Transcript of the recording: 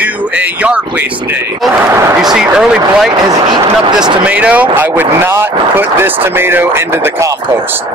Do a yard waste day. You see early blight has eaten up this tomato. I would not put this tomato into the compost.